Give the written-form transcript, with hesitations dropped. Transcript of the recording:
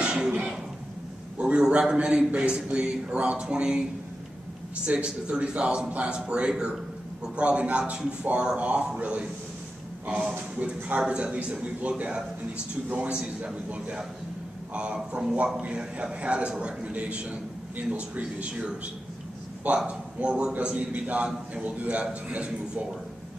Issue where we were recommending basically around 26 to 30,000 plants per acre. We're probably not too far off really with the hybrids at least that we've looked at in these two growing seasons that we've looked at from what we have had as a recommendation in those previous years. But more work does need to be done, and we'll do that as we move forward.